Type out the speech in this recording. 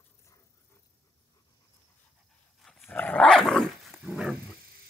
(no speech)